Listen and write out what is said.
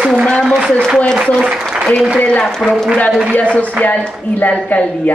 Sumamos esfuerzos entre la Procuraduría Social y la Alcaldía.